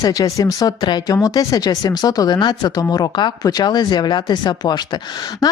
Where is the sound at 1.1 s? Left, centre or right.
Left.